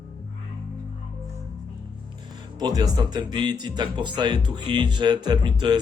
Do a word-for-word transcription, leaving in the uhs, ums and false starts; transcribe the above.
Podjazd na ten beat i tak powstaje tu hit, że termin to jest.